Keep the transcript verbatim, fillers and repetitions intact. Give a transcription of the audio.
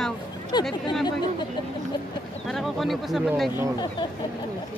Live ka nga ba? Para kukunin ko sa live mo.